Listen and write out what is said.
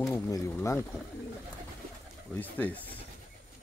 Uno medio blanco. ¿Oíste?